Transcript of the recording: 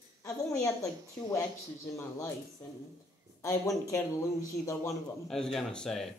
I've only had like two exes in my life, and I wouldn't care to lose either one of them. I was gonna say.